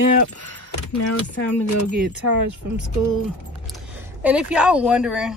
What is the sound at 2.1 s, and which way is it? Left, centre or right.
Speech, right.